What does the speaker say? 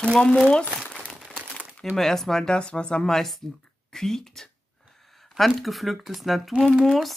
Naturmoos. Nehmen wir erstmal das, was am meisten quiekt. Handgepflücktes Naturmoos.